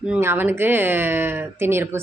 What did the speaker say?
அவனுக்கு திருநீறு.